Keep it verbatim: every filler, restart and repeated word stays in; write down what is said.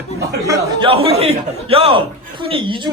야, 훈이, 야, 훈이 이중.